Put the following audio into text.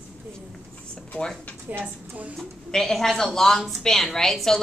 Support? Yeah, support. It has a long span, right? So.